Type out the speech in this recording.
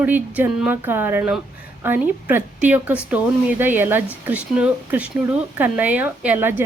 జన్మ కారణం అని ప్రతి ఒక్క స్టోన్ మీద ఎలా కృష్ణుడు కన్నయ్య ఎలా.